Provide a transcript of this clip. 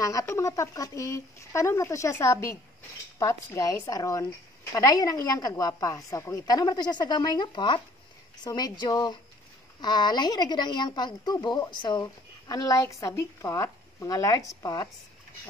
Ang ato mga top cut, itanom na to siya sa big pots, guys, aron padayon ang iyang kagwapa. So kung itanom na to siya sa gamay nga pot, so medyo lahi ra gyud ang iyang pagtubo. So unlike sa big pot, mga large pots.